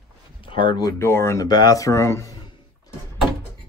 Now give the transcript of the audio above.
Hardwood door in the bathroom.